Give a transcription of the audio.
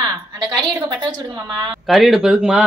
அந்த கறி அடுப்பை பத்த வச்சு விடுங்க மாமா. கறி அடுப்பு எதுக்குமா?